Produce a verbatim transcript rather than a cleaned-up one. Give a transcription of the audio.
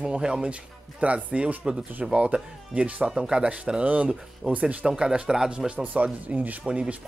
Vão realmente trazer os produtos de volta e eles só estão cadastrando, ou se eles estão cadastrados, mas estão só indisponíveis.